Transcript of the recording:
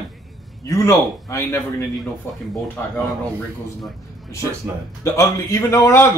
You know I ain't never gonna need no fucking Botox. I don't have no wrinkles and shit. Not. The ugly, even though I'm